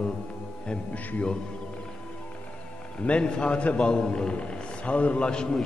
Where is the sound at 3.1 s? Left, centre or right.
Centre.